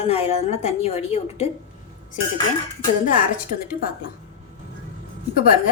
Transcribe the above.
ஆயிரும். அதனால் தண்ணியை வடிய விட்டுட்டு சேர்த்துட்டேன். இப்போ வந்து அரைச்சிட்டு வந்துட்டு பார்க்கலாம். இப்போ பாருங்கள்.